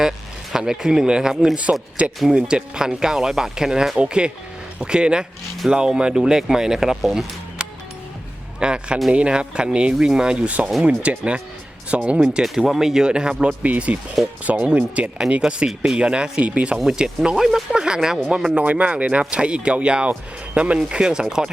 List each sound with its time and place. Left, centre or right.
0.5 s speech: centre
2.0 s speech: right; by 7.3 s centre
8.6 s speech: centre
16.7 s speech: centre
18.6 s speech: right